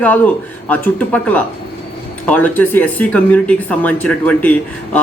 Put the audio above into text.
కాదు, ఆ చుట్టుపక్కల వాళ్ళు వచ్చేసి ఎస్సీ కమ్యూనిటీకి సంబంధించినటువంటి